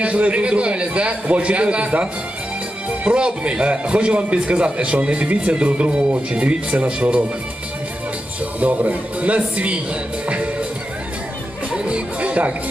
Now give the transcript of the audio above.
Приготовились, да? В очі дивитесь, так? Пробний. Хочу вам підсказати, що не дивіться друг другу в очі, дивіться на шнурок. Добре. На свій. Так.